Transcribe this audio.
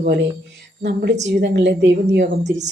പോലെ നമ്മുടെ ജീവിതങ്ങളിലെ ദൈവനിയോഗം.